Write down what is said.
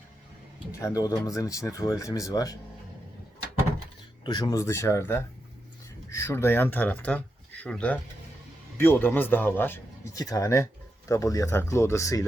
Kendi odamızın içinde tuvaletimiz var. Duşumuz dışarıda. Şurada yan tarafta, şurada bir odamız daha var. İki tane double yataklı odasıyla.